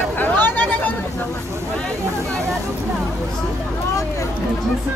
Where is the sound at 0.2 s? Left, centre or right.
Left.